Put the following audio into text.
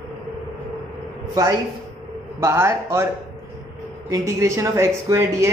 5 बाहर और integration of x square d।